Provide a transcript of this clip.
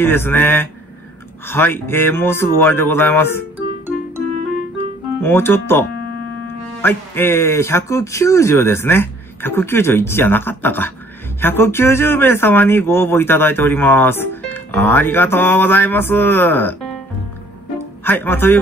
ですね。はい、もうすぐ終わりでございます。もうちょっと。はい、190ですね。191じゃなかったか。190名様にご応募いただいております。ありがとうございます。はい、まあ、という